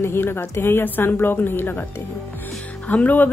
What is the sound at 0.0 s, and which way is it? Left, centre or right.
A woman's voice, left.